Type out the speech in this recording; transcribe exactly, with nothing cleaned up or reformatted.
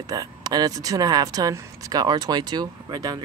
Like that. And it's a two and a half ton. It's got R twenty-two right down there.